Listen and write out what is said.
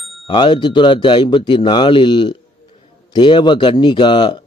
1954இல் தேவகன்னிகா.